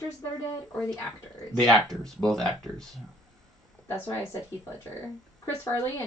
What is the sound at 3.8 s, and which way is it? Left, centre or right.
Speech, left.